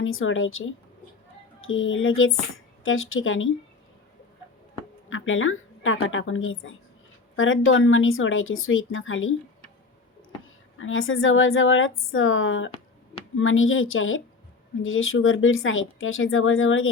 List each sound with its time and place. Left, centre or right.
0.0 s speech: left
5.0 s speech: left
10.8 s speech: left